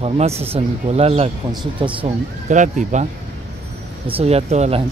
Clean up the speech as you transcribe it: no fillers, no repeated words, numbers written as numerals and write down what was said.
Farmacia San Nicolás las consultas son gratis, ¿va? Eso ya toda la gente.